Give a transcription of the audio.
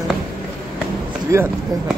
Свет.